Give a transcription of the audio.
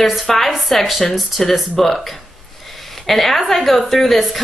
There's 5 sections to this book. And as I go through this